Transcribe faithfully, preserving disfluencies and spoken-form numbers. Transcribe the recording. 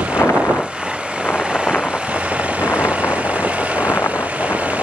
(no speech)